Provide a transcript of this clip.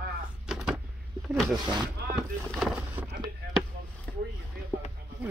What is this one?